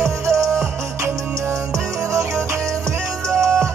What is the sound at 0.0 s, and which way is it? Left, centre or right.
Music, right.